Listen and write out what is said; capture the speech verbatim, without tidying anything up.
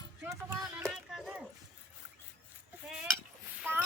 छोटं भावला नाही का ग ते?